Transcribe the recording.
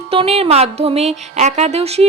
কীর্তনের মাধ্যমে একাদশী।